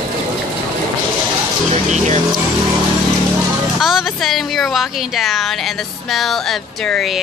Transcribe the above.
All of a sudden we were walking down and the smell of durian.